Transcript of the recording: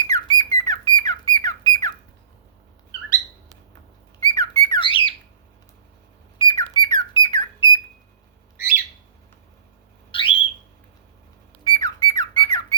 (no speech)